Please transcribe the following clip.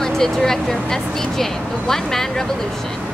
Talented director of SDJ, the One Man Revolution.